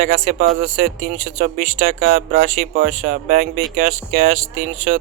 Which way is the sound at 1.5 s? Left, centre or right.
Right.